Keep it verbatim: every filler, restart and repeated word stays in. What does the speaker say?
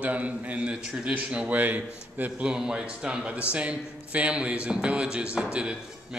Done in the traditional way that blue and white's done by the same families and villages that did it.